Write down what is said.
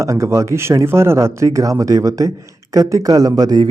ಅಂಗವಾಗಿ ಶನಿವಾರ ರಾತ್ರಿ ಗ್ರಾಮ ದೇವತೆ ಕತ್ತಿಕಾಲಂಬ ದೇವಿ.